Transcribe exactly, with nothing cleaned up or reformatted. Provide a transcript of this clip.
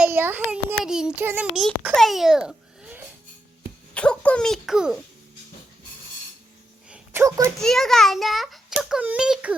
한예린, 저는 미쿠예요. 초코미쿠. 초코지어가 아니라 초코미쿠.